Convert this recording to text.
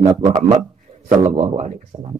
Nabi Muhammad Sallallahu Alaihi Wasallam.